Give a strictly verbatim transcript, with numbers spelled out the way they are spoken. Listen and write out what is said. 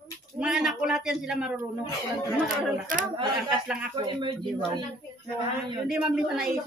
Mga anak ko lahat yan sila marurunong. Ako lang talaga wala. Mag-angkas lang ako. Hindi man minsan naisip.